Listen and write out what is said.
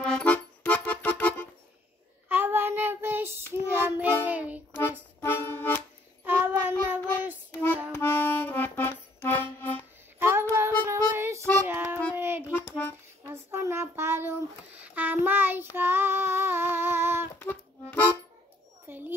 I wanna wish you a Merry Christmas. I wanna wish you a Merry Christmas. I wanna wish you a Merry Christmas on the bottom of my heart. Feliz.